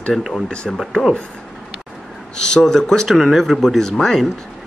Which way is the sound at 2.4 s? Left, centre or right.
Centre.